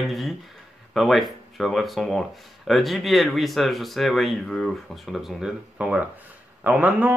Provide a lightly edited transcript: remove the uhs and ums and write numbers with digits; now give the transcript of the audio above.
Une vie. Enfin bref, tu vois, bref, s'en branle. JBL, oui, ça je sais, ouais, il veut. Enfin, si on a besoin d'aide. Enfin voilà. Alors maintenant.